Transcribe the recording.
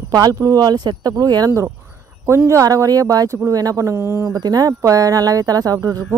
பால் புழுவால் செத்த புழு இறந்துடும். கொஞ்சம் அரைகுறையாக பாதிச்ச புழு என்ன பண்ணுங்க பார்த்தீங்கன்னா இப்போ நல்லாவே தலை சாப்பிட்டுட்டு இருக்கும்.